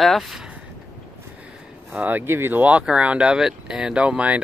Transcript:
F. Give you the walk around of it, and don't mind